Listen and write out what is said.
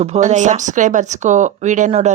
ಶುಭೋದಯ. ಸಬ್ಸ್ಕ್ರೈಬರ್ಸ್ಗೂ ವಿಡಿಯೋ ನೋಡೋ.